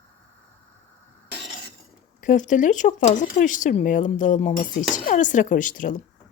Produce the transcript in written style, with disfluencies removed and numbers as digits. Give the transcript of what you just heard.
Köfteleri çok fazla karıştırmayalım dağılmaması için, ara sıra karıştıralım.